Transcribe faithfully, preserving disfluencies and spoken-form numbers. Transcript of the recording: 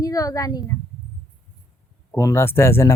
নিজেও জানি না। কোন রাস্তায় আছেন?